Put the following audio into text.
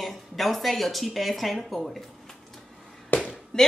Don't say your cheap ass can't afford it. Then